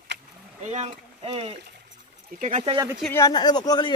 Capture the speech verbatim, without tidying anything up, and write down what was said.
Eh yang eh ikan kacang yang kecil ni anak dia buat keluar kali.